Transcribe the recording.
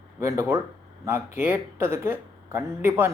வேண்டுகோள். நான் கேட்டதுக்கு கண்டிப்பாக.